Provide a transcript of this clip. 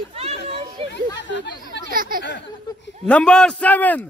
Number 7.